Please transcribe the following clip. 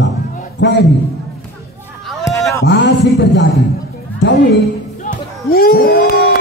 Khairi masih terjadi. Dawi.